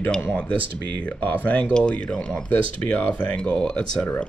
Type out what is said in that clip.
You don't want this to be off angle, you don't want this to be off angle, etc.